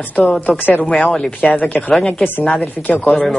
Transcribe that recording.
Αυτό το ξέρουμε όλοι πια εδώ και χρόνια και συνάδελφοι και ο κόσμος.